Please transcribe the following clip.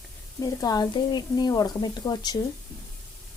మీరు కావాలితే వీటిని ఉడకబెట్టుకోవచ్చు.